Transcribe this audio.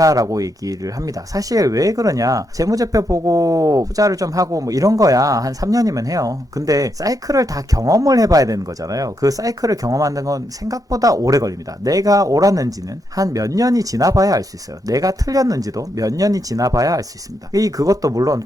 라고 얘기를 합니다. 사실 왜 그러냐? 재무제표 보고 투자를 좀 하고 뭐 이런 거야 한 3년이면 해요. 근데 사이클을 다 경험을 해봐야 되는 거잖아요. 그 사이클을 경험하는 건 생각보다 오래 걸립니다. 내가 옳았는지는 한 몇 년이 지나봐야 알 수 있어요. 내가 틀렸는지도 몇 년이 지나봐야 알 수 있습니다. 그것도 물론